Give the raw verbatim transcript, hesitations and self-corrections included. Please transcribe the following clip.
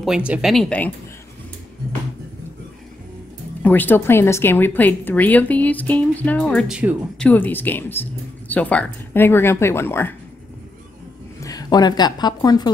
Points, if anything. We're still playing this game. We played three of these games now, or two? Two of these games so far. I think we're gonna play one more. Oh, and I've got popcorn for